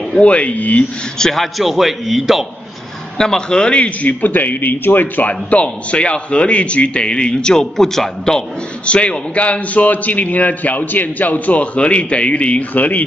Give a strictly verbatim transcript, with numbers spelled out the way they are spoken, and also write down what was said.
位移，所以它就会移动。那么合力矩不等于零就会转动，所以要合力矩等于零就不转动。所以我们刚刚说静力平衡的条件叫做合力等于零，合力。